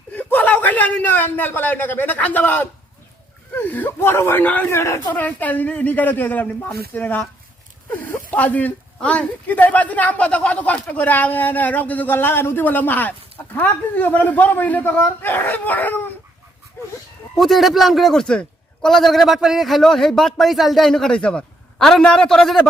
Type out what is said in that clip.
কলাও খাইলে আমি না নেল পালাই না খাবে না খান যাবার। বড় ভাই না রে, তোর একটা নিকারে দিয়ে দিলাম, মানুষ চেনে না। পাজিল। আয়। কি দেয় পাজিল, আম পাতা কত কষ্ট করে আমি সব কিছু করলাম, আর উঠি বললাম মা। খা কি মানে আমি বড় ভাই তখন। ও তো এটা প্ল্যান করে করছে, কলা জগরে বাটপাড়ি খাইলো, সেই বাটপাড়ি চালটা এনে কাটাইছে আবার। আরে না রে, তোরা যেটা।